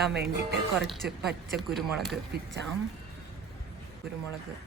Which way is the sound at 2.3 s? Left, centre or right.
Right.